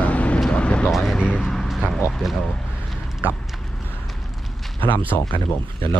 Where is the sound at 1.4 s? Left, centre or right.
Centre.